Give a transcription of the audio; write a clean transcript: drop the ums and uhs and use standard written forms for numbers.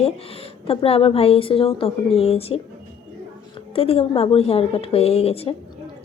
তারপরে আবার ভাই এসে যখন তখন নিয়ে গেছি। তো এদিকে আমার বাবুর হেয়ার কাট হয়ে গেছে।